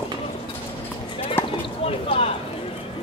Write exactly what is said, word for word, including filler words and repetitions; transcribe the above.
Twenty-five.